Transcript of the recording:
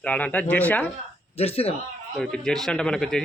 రాడంట జెర్సా? Jersey. Okay, Jersey అంటే మనకు వచ్చేసి.